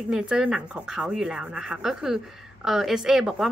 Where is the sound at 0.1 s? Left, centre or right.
Centre.